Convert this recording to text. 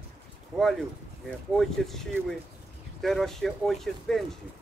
Chwalił mnie ojciec siwy, teraz się ojciec Benji.